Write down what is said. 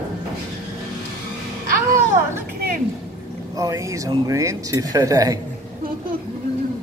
Oh, look at him. Oh, he's hungry, isn't he, Freddie?